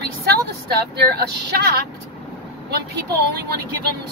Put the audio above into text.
Resell the stuff. They're shocked when people only want to give them